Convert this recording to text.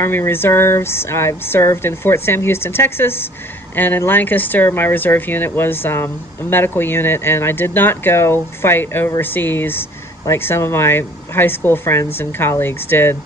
Army Reserves. I've served in Fort Sam Houston, Texas, and in Lancaster. My reserve unit was a medical unit, and I did not go fight overseas like some of my high school friends and colleagues did.